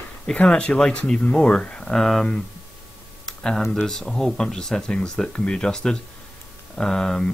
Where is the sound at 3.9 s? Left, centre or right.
Centre.